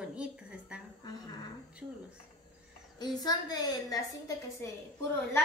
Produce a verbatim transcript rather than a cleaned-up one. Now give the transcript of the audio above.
Bonitos están. Ajá. Chulos. Y son de la cinta que se... puro elástico.